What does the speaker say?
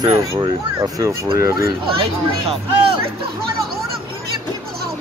Feel for you. I feel for you, I do. I hate to be a cop. There's Tohono O'odham Indian people.